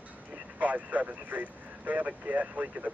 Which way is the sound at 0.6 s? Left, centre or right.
Right.